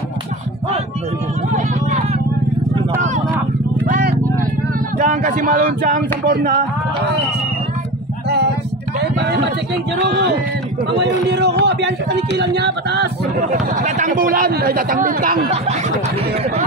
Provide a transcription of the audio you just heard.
Jangan kasi maluncang, Sampurna. Kaya pa rin machiking, Jiruko. Ang mayroon ni Roko, abihan ka kanikilan niya, pataas. Datang bulan, ay datang bintang.